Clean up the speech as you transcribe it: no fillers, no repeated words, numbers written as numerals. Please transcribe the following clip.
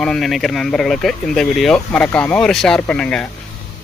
நினைக்கிற நண்பர்களுக்கு இந்த வீடியோ மறக்காமல் ஒரு ஷேர் பண்ணுங்கள்.